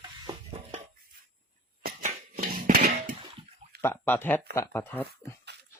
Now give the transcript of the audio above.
ตะปาแทตตะปาแทต